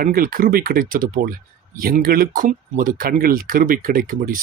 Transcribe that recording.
கண்கள் கிருபை கிடைத்தது போல எங்களுக்கும் உமது கண்களில் கிருபை கிடைக்கும்படி.